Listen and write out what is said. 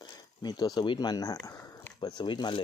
มีตัวสวิตช์มันนะฮะ เปิดสวิตช์มันเลย